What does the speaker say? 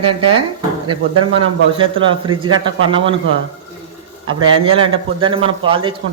ఏంటంటే రేపు పొద్దున్న మనం భవిష్యత్తులో ఫ్రిడ్జ్ గట్టా కొన్నామనుకో, అప్పుడు ఏం చేయాలంటే పొద్దున్న మనం పాలు తెచ్చుకుంటాం.